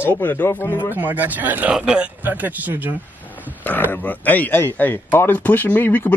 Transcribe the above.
Open the door for me, bro. Come on, I got you right now. Go ahead. I'll catch you soon, John. All right, bro. Hey, hey, hey. All this pushing me, we could be.